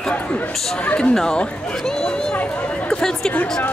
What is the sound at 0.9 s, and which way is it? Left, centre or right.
Speech, centre.